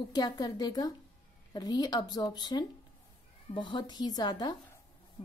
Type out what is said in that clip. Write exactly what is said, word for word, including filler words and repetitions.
वो क्या कर देगा, रीअब्जॉर्प्शन बहुत ही ज़्यादा।